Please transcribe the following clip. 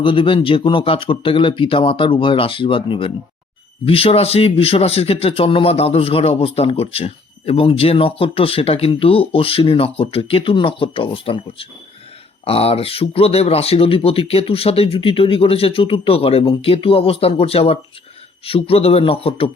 দিবেন। যে কোনো কাজ করতে গেলে পিতা মাতার উভয়ের আশীর্বাদ নেবেন। বৃষরাশির ক্ষেত্রে চন্দ্রমা দ্বাদশ ঘরে অবস্থান করছে এবং যে নক্ষত্র সেটা কিন্তু অশ্বিনী নক্ষত্র, কেতুর নক্ষত্র অবস্থান করছে। আর শুক্রদেব রাশির অধিপতি কেতুর সাথে জুতি তৈরি করেছে চতুর্থ ঘরে এবং কেতু অবস্থান করছে আবার শুক্রদেবের নক্ষত্র।